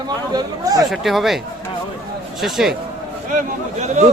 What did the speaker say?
65 হবে শেষে। দুধ।